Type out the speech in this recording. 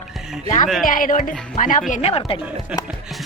Last day ആയതുകൊണ്ട് മനാഫ് എന്നെ പുറത്തടിക്കും.